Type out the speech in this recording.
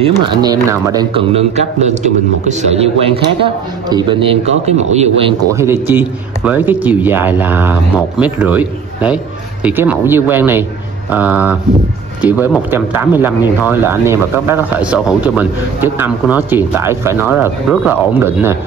Nếu mà anh em nào mà đang cần nâng cấp lên cho mình một cái sợi dây quang khác á, thì bên em có cái mẫu dây quang của Hitachi với cái chiều dài là 1,5 m. Đấy, thì cái mẫu dây quang này chỉ với 185.000 thôi là anh em và các bác có thể sở hữu cho mình. Chất âm của nó truyền tải phải nói là rất là ổn định nè.